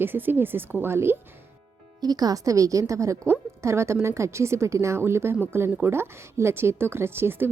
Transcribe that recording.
చేసేసి వేసేసుకోవాలి. ఇవి కాస్త వేగేంత వరకు తర్వాత మనం కట్ చేసి పెట్టిన ఉల్లిపాయ ముక్కలను కూడా ఇలా చేత్తో క్రష్ చేస్తూ.